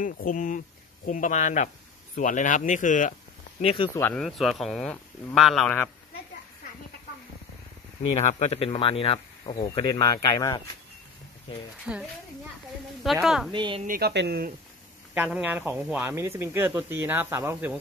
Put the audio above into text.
คุมประมาณแบบสวนเลยนะครับ นี่คือสวนของบ้านเรานะครับ แล้วจะสาธิตตะกล้อง นี่นะครับ ก็จะเป็นประมาณนี้นะครับ โอ้โหกระเด็นมาไกลมากโอเค แล้วก็ นี่ก็เป็นการทำงานของหัวมินิสปริงเกอร์ตัว G นะครับ360อง